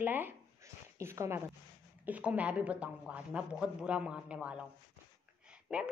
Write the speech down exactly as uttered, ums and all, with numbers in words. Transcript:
है इसको मैं इसको मैं भी बताऊंगा आज, मैं बहुत बुरा मारने वाला हूँ। मैं।